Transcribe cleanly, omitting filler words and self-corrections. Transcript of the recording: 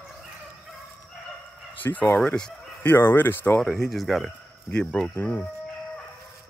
Chief already started. He just gotta get broke in.